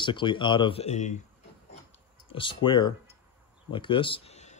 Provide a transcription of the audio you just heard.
Basically out of a square like this.